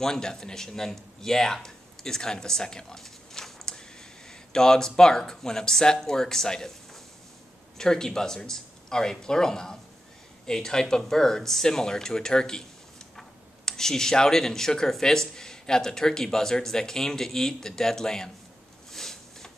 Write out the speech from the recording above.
One definition, then yap is kind of a second one. Dogs bark when upset or excited. Turkey buzzards are a plural noun, a type of bird similar to a turkey. She shouted and shook her fist at the turkey buzzards that came to eat the dead lamb.